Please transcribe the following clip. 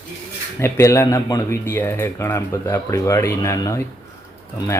ને પહેલાંના પણ વિડીયા છે ઘણા બધા આપણી વાડીના નહીં. તમે.